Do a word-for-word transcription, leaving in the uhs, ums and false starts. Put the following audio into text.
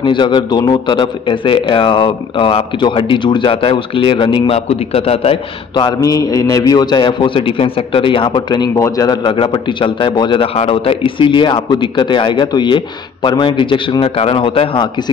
अगर दोनों तरफ ऐसे आ, आपकी जो हड्डी जुड़ जाता है उसके लिए रनिंग में आपको दिक्कत आता है। तो आर्मी, नेवी हो चाहे एयरफोर्स है, डिफेंस सेक्टर है, यहाँ पर ट्रेनिंग बहुत ज़्यादा रगड़ा पट्टी चलता है, बहुत ज़्यादा हार्ड होता है, इसीलिए आपको दिक्कतें आएगा। तो ये परमानेंट रिजेक्शन का कारण होता है। हाँ, किसी।